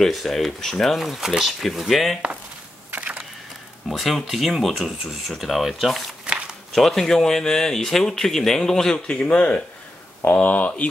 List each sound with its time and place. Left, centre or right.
0.0 s speech: centre
1.0 s speech: centre
2.9 s a sound: right
3.9 s speech: centre
6.2 s a sound: right
6.7 s speech: centre
8.9 s speech: centre
10.2 s speech: left